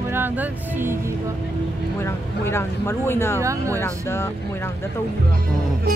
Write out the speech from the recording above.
ꯃꯣꯏꯔꯥꯡꯗ ꯁꯤꯈꯤꯕ꯫ ꯃꯣꯏꯔꯥꯡ, ꯃꯔꯨ ꯑꯣꯏꯅ ꯃꯣꯏꯔꯥꯡꯗ ꯇꯧꯈꯤꯕ꯫